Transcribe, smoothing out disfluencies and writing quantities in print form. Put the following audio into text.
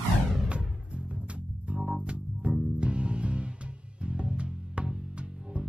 (no speech)